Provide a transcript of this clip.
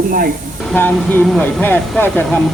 ไม่ทางทีมหน่วยแพทย์ก็จะทำ